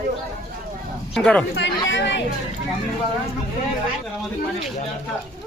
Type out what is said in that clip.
करो.